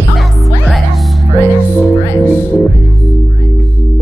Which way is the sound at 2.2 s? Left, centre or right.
Left.